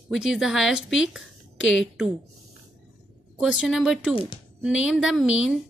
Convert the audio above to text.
Which is the highest peak? K2. Question number 2. Name the main